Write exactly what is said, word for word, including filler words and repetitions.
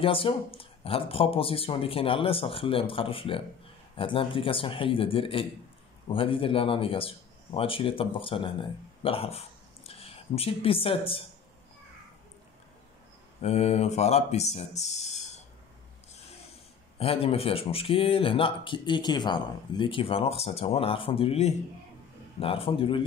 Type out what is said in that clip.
Négation، هاد ال proposition اللي كاينه على اليسار خليها، ما تقربش ليها. هاد l'implication حيدها، دير et، وهادي دير لها la négation. وهادشي اللي طبقت أنا هنايا بالحرف. نمشي ل P sept. أه voilà، P sept هادي ما فيهاش مشكل. هنا équivalent، l'équivalent خصنا تا هو نعرفو نديرو ليه نعرفو نديرو.